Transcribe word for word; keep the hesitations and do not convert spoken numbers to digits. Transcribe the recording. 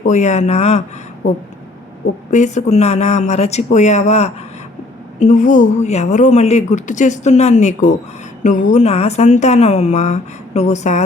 పోయానా? ఒప్పేసుకున్నానా? మరచిపోయావా? నువ్వు ఎవరో మళ్ళీ గుర్తు చేస్తున్నాను నీకు. నువ్వు నా సంతానం అమ్మా. నువ్వు సా.